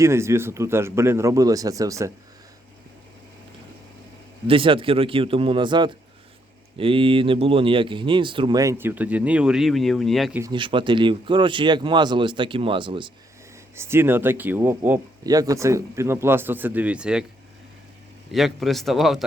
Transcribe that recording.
Стіни, звісно, тут аж, блін, робилося це все десятки років тому назад. І не було ніяких ні інструментів тоді, ні урівнів, ніяких ні шпателів. Коротше, як мазалось, так і мазалось. Стіни отакі, оп-оп. Як оце пінопласт, оце дивіться, як приставав, так.